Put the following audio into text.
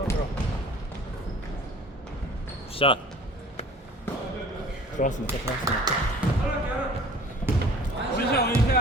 샷. 들어갔습니까? 들어갔습니까? One shot, one shot.